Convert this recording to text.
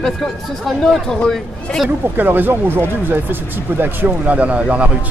Parce que ce sera notre rue. C'est nous pour quelle raison aujourd'hui vous avez fait ce type d'action là dans la rue?